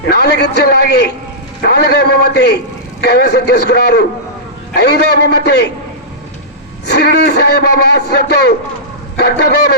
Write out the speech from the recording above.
4 ఇంచులు లాగి నాలుగో బహుమతి కైవసం చేసుకున్నారు. ఐదో బహుమతి షిరిడి సాయిబాబా ఆశీస్సులతో కట్టగోలు.